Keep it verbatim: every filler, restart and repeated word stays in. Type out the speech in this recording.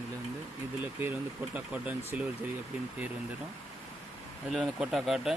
இதில் வந்து இதில் பேர் வந்து quota cotton silver ஜரி அப்படின்னு பேர் வந்துடும். அதில் வந்து கோட்டா காட்டன்.